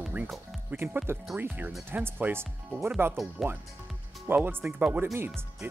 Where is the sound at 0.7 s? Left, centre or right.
Right.